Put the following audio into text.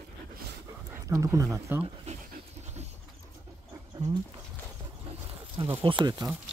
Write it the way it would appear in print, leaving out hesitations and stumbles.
なんでこんなになった？ん？なんか擦れた？